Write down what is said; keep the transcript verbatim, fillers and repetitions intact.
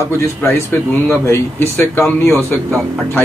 आपको जिस प्राइस पे दूंगा भाई, इससे कम नहीं हो सकता। अट्ठाईस।